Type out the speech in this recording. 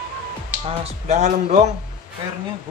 Masuk dalam dong pernya.